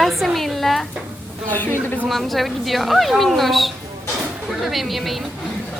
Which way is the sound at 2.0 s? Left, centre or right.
Centre.